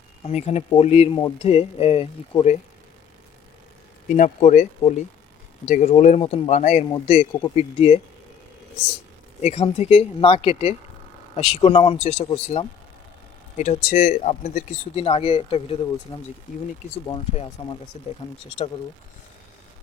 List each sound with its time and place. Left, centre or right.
0.3 s speech: left
4.1 s speech: left
9.4 s speech: left